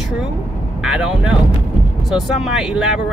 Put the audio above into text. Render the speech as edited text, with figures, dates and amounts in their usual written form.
True? I don't know. So somebody elaborate.